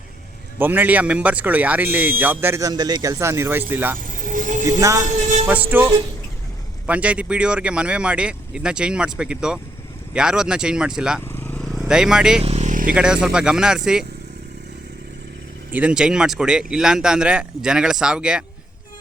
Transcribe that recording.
ಬೊಮ್ಮನಹಳ್ಳಿಯ ಮೆಂಬರ್ಸ್ಗಳು ಯಾರಿಲ್ಲಿ ಜವಾಬ್ದಾರಿತನದಲ್ಲಿ ಕೆಲಸ ನಿರ್ವಹಿಸಲಿಲ್ಲ. ಇದನ್ನ ಫಸ್ಟು ಪಂಚಾಯತಿ PDOವ್ರಿಗೆ ಮನವಿ ಮಾಡಿ ಇದನ್ನ ಚೇಂಜ್ ಮಾಡಿಸ್ಬೇಕಿತ್ತು. ಯಾರೂ ಅದನ್ನ ಚೇಂಜ್ ಮಾಡಿಸಿಲ್ಲ. ದಯಮಾಡಿ ಈ ಕಡೆ ಸ್ವಲ್ಪ ಗಮನ ಹರಿಸಿ ಇದನ್ನು ಚೇಂಜ್ ಮಾಡಿಸ್ಕೊಡಿ. ಇಲ್ಲ ಅಂತ ಅಂದರೆ ಜನಗಳ ಸಾವಿಗೆ.